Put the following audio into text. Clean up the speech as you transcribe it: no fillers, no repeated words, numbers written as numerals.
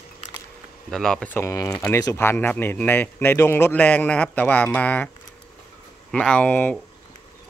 เดี๋ยวเราไปส่งอันนี้สุพรรณนะครับนี่ในดงรถแรงนะครับ แต่ว่ามา เอา